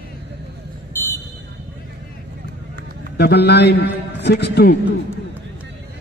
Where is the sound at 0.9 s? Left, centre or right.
Centre.